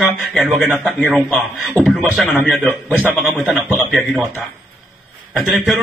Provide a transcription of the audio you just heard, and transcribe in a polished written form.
Kiyalowagan a ngirong ka. O plomasang na miyada. Basta makamata na pakapiya ginawa ta. Antonaa i pitharo